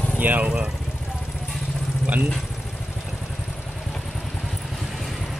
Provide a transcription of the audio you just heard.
Vào bánh.